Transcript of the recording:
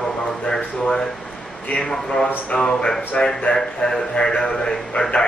About that. So I came across a website that had a like a